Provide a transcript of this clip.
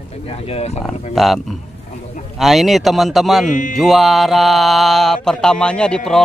Mantap. Nah, ini teman-teman juara pertamanya diperoleh.